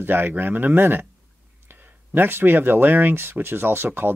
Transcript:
Diagram in a minute. Next, we have the larynx, which is also called